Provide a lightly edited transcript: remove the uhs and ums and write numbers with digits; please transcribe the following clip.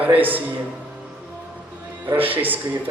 Агресії Рашистської.